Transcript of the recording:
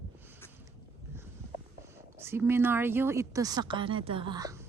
Seminaryo ito sa Canada.